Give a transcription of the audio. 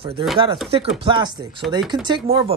They've got a thicker plastic, so they can take more of a